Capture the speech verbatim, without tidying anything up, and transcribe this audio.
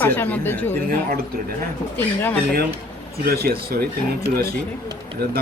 বাসার মধ্যে ঝুল। তিন গ্রাম আটাত্তর এটা, হ্যাঁ। তিন গ্রাম। তিন গ্রাম চুরাশি আছে, সরি, তিন গ্রাম চুরাশি। এটার দাম।